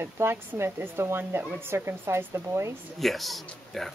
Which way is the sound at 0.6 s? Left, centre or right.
Right.